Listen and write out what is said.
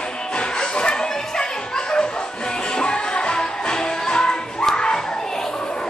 Побежали, побежали, по кругу.